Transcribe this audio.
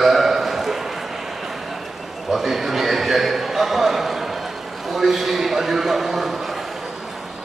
Waktu itu diejek, apa? Polisi Adil Makmur.